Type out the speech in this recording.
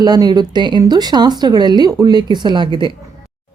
ನೀಡುತ್ತೆ ಎಂದು ಶಾಸ್ತ್ರಗಳಲ್ಲಿ ಉಲ್ಲೇಖಿಸಲಾಗಿದೆ.